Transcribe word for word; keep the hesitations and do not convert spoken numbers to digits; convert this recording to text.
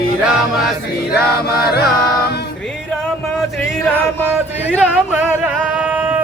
Srirama Srirama Rama. Srirama Srirama Srirama Rama.